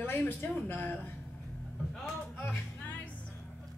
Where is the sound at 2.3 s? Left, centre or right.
Left.